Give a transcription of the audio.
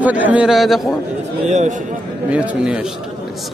هاد الحميره هذا خويا 128. 128.